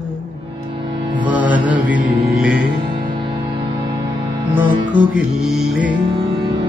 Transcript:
വാനവില്ലേ നോക്കുകില്ലേ.